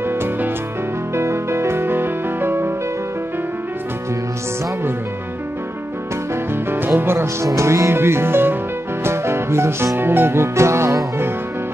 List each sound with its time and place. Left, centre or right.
0.1 s music: right
7.0 s music: right
7.4 s speech: right
9.0 s music: right